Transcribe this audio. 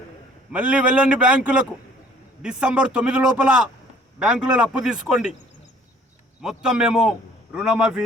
మళ్ళీ వెళ్ళండి బ్యాంకులకు, డిసెంబర్ 9 లోపల బ్యాంకులలో అప్పు తీసుకోండి. మొత్తం మేము రుణమాఫీ.